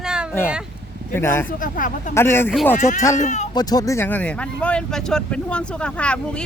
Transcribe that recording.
น้ำเนี่ย เป็นห่วงสุขภาพว่าต้อง อันนี้คือว่าชดชั้นหรือประชดหรือหยังนั่นเนี่ย มันบ่เป็นประชดเป็นห่วงสุขภาพลูก